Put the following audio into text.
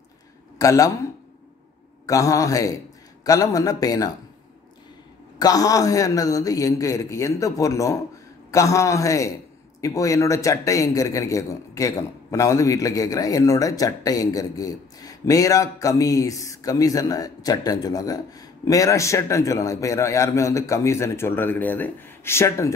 கலம் கஹா ஹே. கலம் என்ன பேனா. கஹா ஹே அன்னது வந்து எங்கே இருக்குது. எந்த பொருளும் கஹா ஹே. இப்போது என்னோடய சட்டை எங்கே இருக்குன்னு கேட்கணும். இப்போ நான் வந்து வீட்டில் கேட்குறேன், என்னோட சட்டை எங்கே இருக்குது. மேரா கமீஸ், கமீஸ்ன்னா சட்டைன்னு சொல்லுவாங்க. மேரா ஷர்ட்டுன்னு சொல்லலாம். இப்போ யாருமே வந்து கமீஸ்ன்னு சொல்கிறது கிடையாது, ஷர்ட்டுன்னு.